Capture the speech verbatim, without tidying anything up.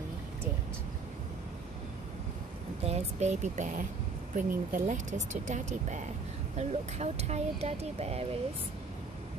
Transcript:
Did. And there's Baby Bear bringing the letters to Daddy Bear. And look how tired Daddy Bear is.